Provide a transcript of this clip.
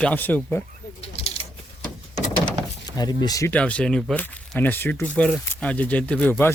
આવશે ઉપર, હારી બે સીટ આવશે એની ઉપર અને સીટ ઉપર આ જે જયંતિભાઈ ઊભા.